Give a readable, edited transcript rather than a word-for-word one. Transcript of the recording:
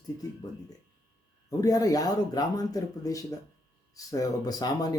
ಸ್ಥಿತಿಗೆ ಬಂದಿದೆ. ಅವ್ರು ಯಾರೋ ಗ್ರಾಮಾಂತರ ಪ್ರದೇಶದ ಒಬ್ಬ ಸಾಮಾನ್ಯ.